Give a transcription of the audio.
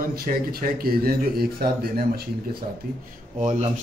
6 के 6 केज हैं जो एक साथ देना है मशीन के साथ ही, और लमसम।